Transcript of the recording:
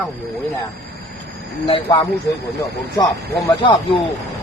หูนี่นะ ในความฮู้สึกผมเนี่ย ผมชอบ ผมบ่ชอบอยู่